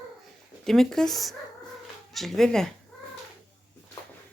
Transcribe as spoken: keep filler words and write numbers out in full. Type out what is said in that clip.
Değil mi kız? Cilveli.